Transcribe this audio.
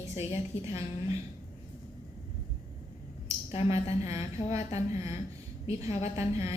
Seyyathīdaṃ: kāmataṇhā bhavataṇhā vibhavataṇhā.